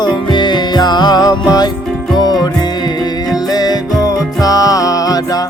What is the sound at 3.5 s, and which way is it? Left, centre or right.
Music, left.